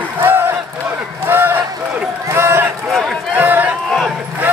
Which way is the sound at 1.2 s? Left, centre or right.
Right.